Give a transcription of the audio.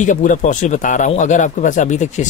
का पूरा प्रोसेस बता रहा हूँ। अगर आपके पास अभी तक